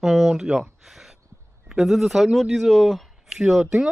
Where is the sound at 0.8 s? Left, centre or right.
Centre.